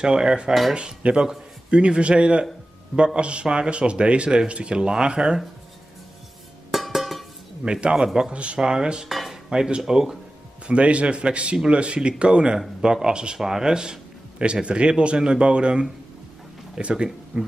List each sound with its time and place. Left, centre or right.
0.0 s speech: centre
6.7 s cowbell: centre
7.6 s speech: right
9.1 s cutlery: centre
9.5 s speech: centre
10.7 s speech: right